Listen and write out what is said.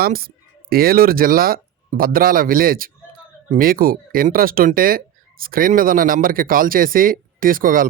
ఏలూరు జిల్లా భద్రాల విలేజ్. మీకు ఇంట్రెస్ట్ ఉంటే స్క్రీన్ మీద ఉన్న నెంబర్కి కాల్ చేసి తీసుకోగలరు.